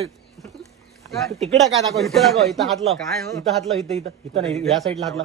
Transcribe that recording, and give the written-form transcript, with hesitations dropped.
तिकडे काय दाखव, इथं दाखव, इथं हात लाव. काय हो? इथं हात लाव, इथं, इथं, इथं नाही, या साईडला हात लाव.